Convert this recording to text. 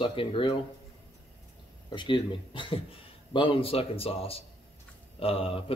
Sucking grill, or excuse me, bone sucking sauce. Put